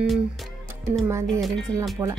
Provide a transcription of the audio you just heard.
இந்த மாதிரி இயரிங்ஸ் எல்லாம் போல்.